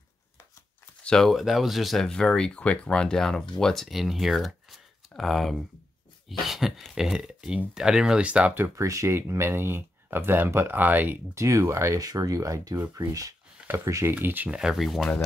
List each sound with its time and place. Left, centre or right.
1.0 s speech: centre
1.4 s a sound: centre
2.0 s speech: centre
6.2 s a sound: centre
7.0 s speech: centre
8.7 s speech: right
11.3 s speech: right
12.0 s speech: right
14.1 s speech: right
14.5 s speech: centre
14.8 s a sound: centre